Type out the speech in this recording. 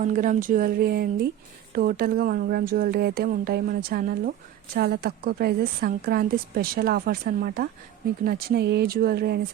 1 gram jewellery అండి. టోటల్గా 1 gram jewellery అయితే ఉంటాయి మన ఛానల్లో. చాలా తక్కువ prices, Sankranti special offers అనమాట. మీకు నచ్చిన ఏ జ్యువెలరీ అయినా.